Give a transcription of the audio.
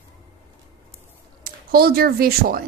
Hold your vision.